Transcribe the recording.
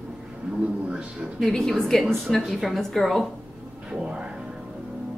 You remember when I said Maybe he was getting Snooki from his girl. 4.